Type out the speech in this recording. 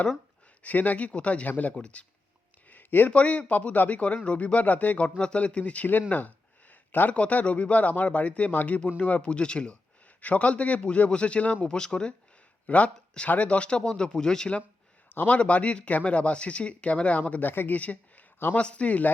কারণ সে নাকি কোথায় ঝামেলা করেছে। এরপরই পাপু দাবি করেন, রবিবার রাতে ঘটনাস্থলে তিনি ছিলেন না। তার কথায়, রবিবার আমার বাড়িতে মাঘী পূর্ণিমার পুজো ছিল। সকাল থেকে পুজোয় বসেছিলাম উপোস করে। রাত 10:30 পর্যন্ত পুজোয় ছিলাম। আমার বাড়ির ক্যামেরা বা সিসি ক্যামেরায় আমাকে দেখা গিয়েছে। আমার স্ত্রী।